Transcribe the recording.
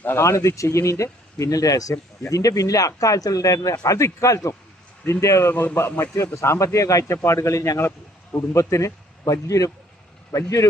ആണിത് ചെയ്യുന്നതിന്റെ പിന്നിൽ രഹസ്യം. ഇതിന്റെ പിന്നിൽ അക്കാലത്തുണ്ടായിരുന്ന അത് ഇക്കാലത്തും ഇതിന്റെ മറ്റ് സാമ്പത്തിക കാഴ്ചപ്പാടുകളിൽ ഞങ്ങളെ കുടുംബത്തിന് വലിയൊരു വലിയൊരു.